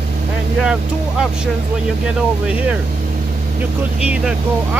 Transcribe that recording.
And you have two options when you get over here. You could either go